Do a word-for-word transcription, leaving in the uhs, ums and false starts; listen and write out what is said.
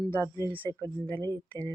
ಒಂದು ಹದಿನೈದು ದಿವಸ ಇಪ್ಪತ್ತು ದಿನದಲ್ಲಿ ಇರ್ತೇನೆ.